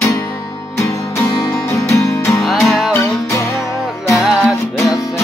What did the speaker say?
I haven't felt like this.